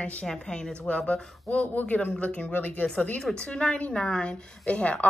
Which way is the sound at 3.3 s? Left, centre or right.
Centre.